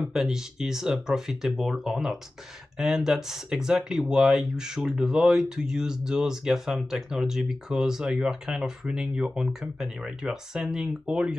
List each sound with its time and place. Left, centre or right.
0.1 s speech: centre